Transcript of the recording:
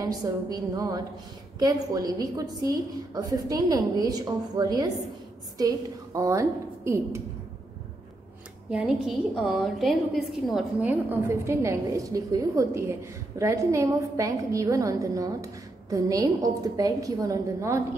Rupee note carefully. We could see 15 language of various state on it. यानी कि 10 rupees की note में 15 language लिखी हुई होती है। Write the name of bank given on the note. The name of the bank given on the note.